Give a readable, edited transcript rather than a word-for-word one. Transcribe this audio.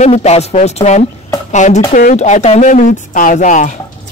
Name it as first one, and the code I can name it as.